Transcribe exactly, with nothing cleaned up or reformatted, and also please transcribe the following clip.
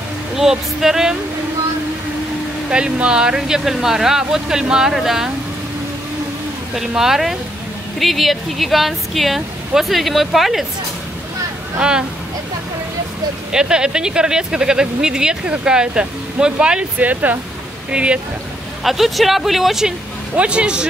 Лобстеры. Кальмары. Где кальмары? А, вот кальмары, да. Кальмары. Креветки гигантские. Вот, смотрите, мой палец. А. Это королевская. Это, это не королевская, это, это медведка какая-то. Мой палец и это креветка. А тут вчера были очень, очень